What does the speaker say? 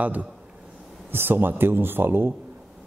São Mateus nos falou.